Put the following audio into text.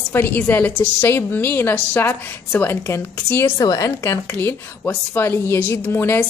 وصفة لإزالة الشيب من الشعر، سواء كان كتير سواء كان قليل. وصفة اللي هي جد مناسبة.